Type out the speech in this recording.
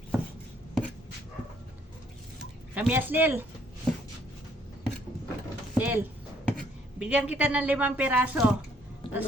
Kamyas, Lil. Lil. Bigyan kita ng 5 piraso. Tapos